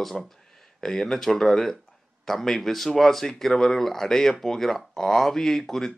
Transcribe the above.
வசனம் என்ன சொல்றாரு? தம்மை விசுவாசிக்கிறவர்கள் அடைய போகிற ஆவியை குறித்து.